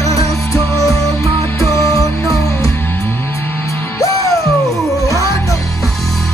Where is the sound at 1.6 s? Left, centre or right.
Right.